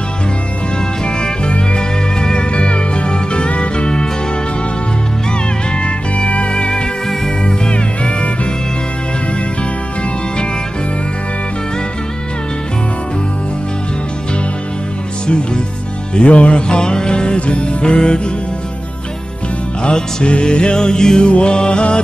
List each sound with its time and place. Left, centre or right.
1.0 s music: left
1.8 s music: left
2.5 s music: left
5.8 s music: left
15.2 s music: left
16.2 s music: left
16.6 s music: left
19.8 s music: left
21.3 s music: left